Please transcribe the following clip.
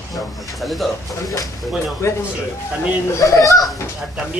Salió todo. Bueno, sí, también.